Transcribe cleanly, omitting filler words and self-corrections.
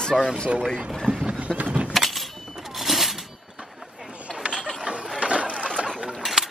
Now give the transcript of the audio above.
Sorry I'm so late.